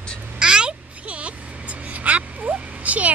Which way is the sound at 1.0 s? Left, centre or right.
Right.